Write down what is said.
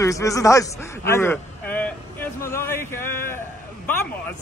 Jungs, wir sind heiß, Junge. Also, erstmal sage ich, vamos.